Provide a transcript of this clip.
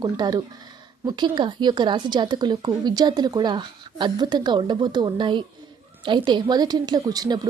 ఉంటారు. ముఖ్యంగా ఈ యొక్క రాశి జాతకులకు విద్యార్థులు కూడా అద్భుతంగా ఉండబోతూ ఉన్నాయి. అయితే మొదటింట్లో కూర్చున్నప్పుడు.